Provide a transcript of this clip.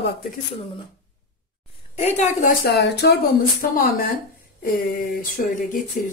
Tabaktaki sunumunu. Evet arkadaşlar, çorbamız tamamen şöyle getirdim.